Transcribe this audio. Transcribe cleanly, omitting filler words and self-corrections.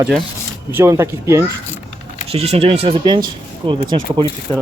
Wziąłem takich 5. 69 razy 5. Kurde, ciężko policzyć teraz.